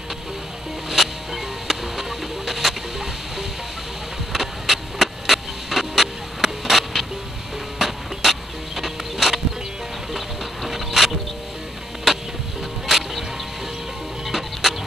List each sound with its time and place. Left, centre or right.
0.8 s music: centre
4.3 s vehicle: centre
7.8 s music: centre
12.1 s a sound: centre
12.8 s music: centre
14.2 s music: centre